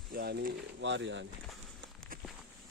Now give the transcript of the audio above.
Yani var yani.